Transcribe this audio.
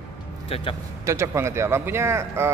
Cocok. Cocok banget ya. Lampunya.